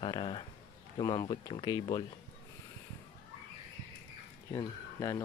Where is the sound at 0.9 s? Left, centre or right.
Centre.